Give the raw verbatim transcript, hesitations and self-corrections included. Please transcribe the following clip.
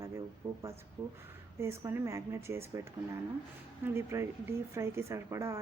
అలాగే ఉప్పు, పసుపు వేసుకొని మ్యాగ్నేట్ చేసి పెట్టుకున్నాను. Deep fry deep ఫ్రైకి సరిపడా.